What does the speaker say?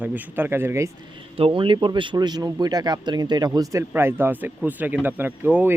থাকবে সুতার কাজের গাইস। তো অনলি পড়বে 1690 টাকা। আপনারা কিন্তু এটা হোলসেল প্রাইস দেওয়া আছে, খুচরা কিন্তু আপনারা কেউ।